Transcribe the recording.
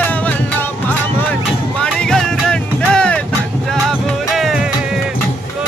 வல்லம் மாமோய் மணிகள் ரெண்டு தஞ்சாவூரே.